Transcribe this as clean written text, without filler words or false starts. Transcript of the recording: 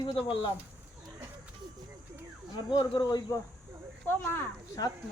বিপদে বললাম, আমার বউর করে হইব। ও মা। 7।